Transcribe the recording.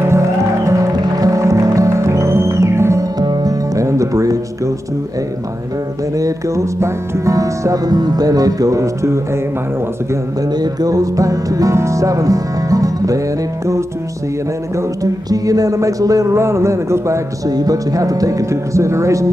And the bridge goes to A minor, then it goes back to E7, then it goes to A minor once again, then it goes back to E7, then it goes to C, and then it goes to G, and then it makes a little run, and then it goes back to C. But you have to take into consideration.